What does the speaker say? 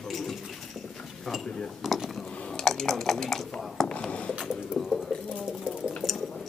Copy the SDC file. But you don't delete the file. No, leave it all there.